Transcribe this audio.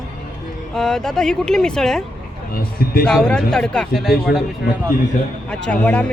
दादा, ही कुठली मिसळ आहे? गावरान सिद्धेश्वर मिसळ. तडका. सिद्धेश्वर मटकी मिसळ. अच्छा, वडा.